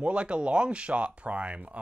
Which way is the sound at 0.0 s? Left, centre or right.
Right.